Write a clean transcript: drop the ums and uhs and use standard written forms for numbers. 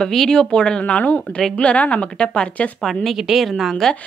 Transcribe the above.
Video போடலைனாலும் ரெகுலராக நம்மக்கிட்ட purchase பண்ணிக்கிட்டே இருந்தாங்க.